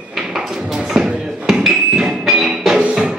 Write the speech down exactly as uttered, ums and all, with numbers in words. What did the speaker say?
Going straight in.